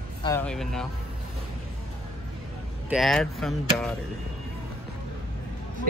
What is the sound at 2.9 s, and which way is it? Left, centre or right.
Speech, centre.